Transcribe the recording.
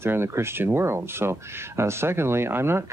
There in the Christian world. So, secondly, I'm not